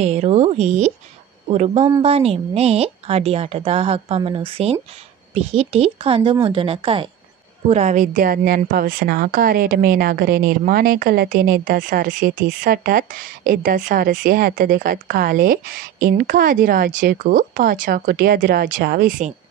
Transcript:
පේරුහි උරුබම්බා නිම්නයේ අඩි 8000ක් පමණ උසින් පිහිටි කඳු මුදුනකයි. පුරාවිද්‍යාඥයන් පවසන ආකාරයට මේ නගරය නිර්මාණය කරලා තියෙන්නේ 1438ත් 1472ත් කාලේ ඉන්කා අධිරාජයෙකු වූ පාචාකුටි අධිරාජයා විසින්.